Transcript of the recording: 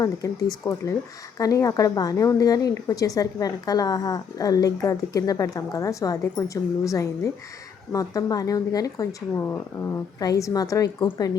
అందుకని తీసుకోవట్లేదు. కానీ అక్కడ బాగానే ఉంది, కానీ ఇంటికి వచ్చేసరికి వెనకాల లెగ్ అది కింద పెడతాం కదా, సో అదే కొంచెం లూజ్ అయింది. మొత్తం బాగానే ఉంది కానీ కొంచెము ప్రైస్ మాత్రం ఎక్కువ పని.